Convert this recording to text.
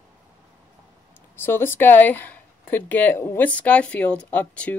So this guy could get, with Skyfield, up to